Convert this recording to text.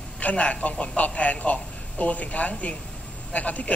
ขนาดของผลตอบแทนของตัวสินค้าอ้างอิงนะครับที่เกิด